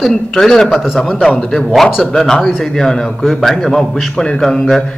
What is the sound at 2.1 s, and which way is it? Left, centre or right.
A man's voice, centre.